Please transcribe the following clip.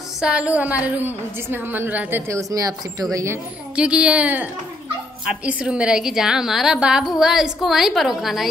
सालू हमारे रूम जिसमें हम रहते थे उसमें अब शिफ्ट हो गई है, क्योंकि ये अब इस रूम में रहेगी जहाँ हमारा बाबू हुआ, इसको वहीं पर खाना।